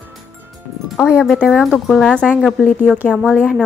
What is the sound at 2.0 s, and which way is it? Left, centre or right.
Speech, centre.